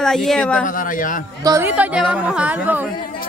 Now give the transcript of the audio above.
Lleva. Todito llevamos algo.